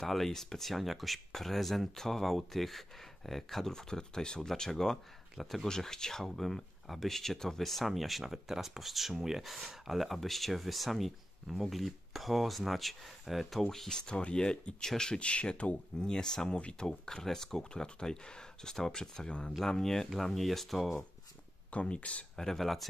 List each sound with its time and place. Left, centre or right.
0.0 s speech: centre
14.1 s speech: left; by 21.0 s centre
21.6 s speech: left
22.3 s speech: centre